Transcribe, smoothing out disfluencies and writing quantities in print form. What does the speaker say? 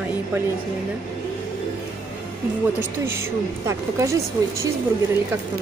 И полезнее, да? Вот, а что еще? Так, покажи свой чизбургер или как там.